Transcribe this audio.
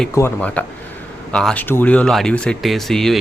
ఎక్కువ అనమాట. ఆ స్టూడియోలో అడవి సెట్ వేసి.